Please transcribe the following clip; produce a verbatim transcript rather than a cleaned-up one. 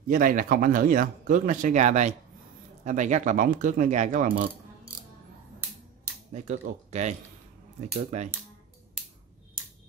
Dưới đây là không ảnh hưởng gì đâu, cước nó sẽ ra đây. Ở đây rất là bóng, cước nó ra rất là mượt. Đây cước ok, đây cước đây.